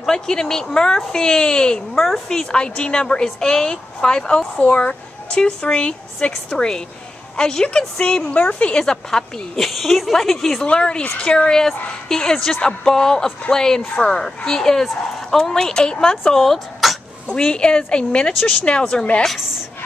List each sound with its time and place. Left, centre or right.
0.0 s a woman's voice: centre
9.7 s speech: centre
10.6 s a woman's voice: centre
11.5 s speech: centre
16.3 s speech: centre
17.3 s a woman's voice: centre